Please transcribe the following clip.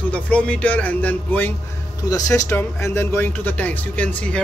Through the flow meter and then going through the system and then going to the tanks. You can see here.